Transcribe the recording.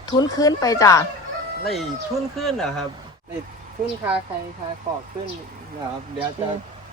ทุนคืนไปจ้ะ ได้ทุนขึ้นเหรอครับได้ทุนค่าไข่ค่าคอกขึ้นนะครับเดี๋ยวจะ